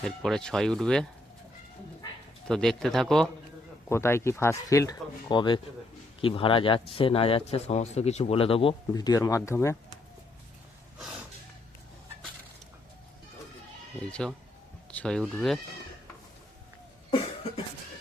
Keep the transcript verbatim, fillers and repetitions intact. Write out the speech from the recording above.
এরপরে ছয় উঠবে। তো দেখতে থাকো কোথায় কি ফার্স্ট ফিল্ড, কবে কি ভাড়া যাচ্ছে না যাচ্ছে, সমস্ত কিছু বলে দেবো ভিডিওর মাধ্যমে। এই যে ছয় উঠবে।